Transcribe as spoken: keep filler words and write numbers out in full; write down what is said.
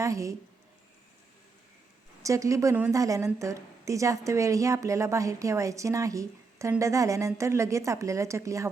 आहे. चकली बनवून झाल्यानंतर ती जास्त वेळही आपल्याला बाहेर ठेवायची नाही. थंड झाल्यानंतर लगेच आपल्याला चकली हवा.